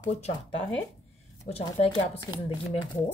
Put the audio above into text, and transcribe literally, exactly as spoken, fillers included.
वो चाहता है, वो चाहता है कि आप उसकी ज़िंदगी में हो।